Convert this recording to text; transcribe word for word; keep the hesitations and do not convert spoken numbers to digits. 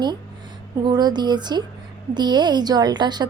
গুঁড়ো দিয়েছি। দিয়ে এই জলটার সাথে।